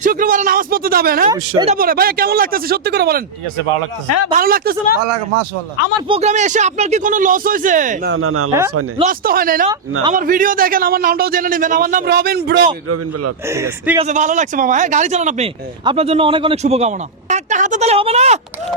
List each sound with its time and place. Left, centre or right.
0.0 s a man's voice: right
1.3 s a man's voice: centre
1.7 s a man's voice: right
4.3 s a man's voice: right
6.1 s a man's voice: right
8.1 s speech: right
9.0 s a man's voice: right
13.5 s a man's voice: centre
14.0 s speech: right